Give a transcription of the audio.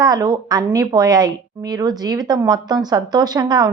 అన్నీ పోయాయి. మీరు జీవితం మొత్తం సంతోషంగా.